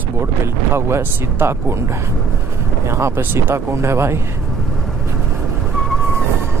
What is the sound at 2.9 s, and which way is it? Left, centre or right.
Speech, right.